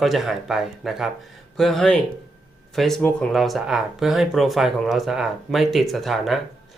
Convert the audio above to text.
ก็จะหายไปนะครับ เพื่อให้ Facebook ของเราสะอาด เพื่อให้โปรไฟล์ของเราสะอาด ไม่ติดสถานะ